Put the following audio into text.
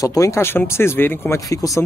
Só tô encaixando pra vocês verem como é que fica o.